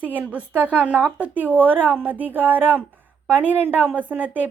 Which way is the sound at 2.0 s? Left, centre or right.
Right.